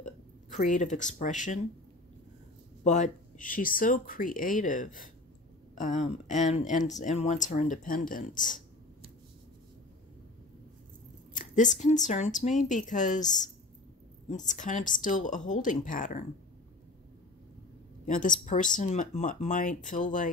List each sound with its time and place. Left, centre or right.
0.0 s speech: left
2.8 s speech: left
11.3 s speech: left
18.0 s speech: left